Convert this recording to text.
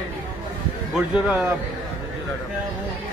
Burj Al Arab.